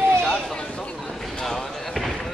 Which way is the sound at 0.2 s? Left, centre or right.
Centre.